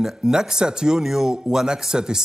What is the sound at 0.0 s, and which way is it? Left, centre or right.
A man's voice, centre.